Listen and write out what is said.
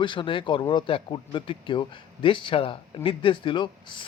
মিশনে কর্মরত এক কূটনীতিককেও দেশ ছাড়া নির্দেশ দিল।